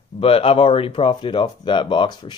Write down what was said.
But I've already profited off that box for